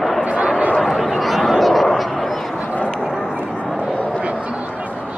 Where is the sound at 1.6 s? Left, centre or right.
Centre.